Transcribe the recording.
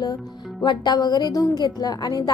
वाट्टा वगैरे धुवून घेतलं आणि.